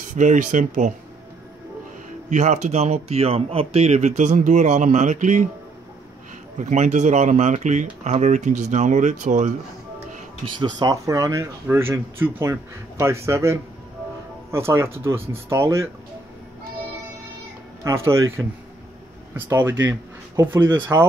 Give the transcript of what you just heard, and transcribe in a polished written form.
Very simple. You have to download the update. If it doesn't do it automatically, like mine does it automatically, I have everything just downloaded. So you see the software on it, version 2.57. That's all you have to do is install it. After that, you can install the game. Hopefully this helps.